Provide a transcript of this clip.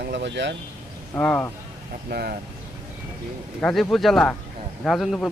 বাংলা বাজার। আপনার গাজীপুর জেলা, হ্যাঁ। রাজেন্দ্রপুর।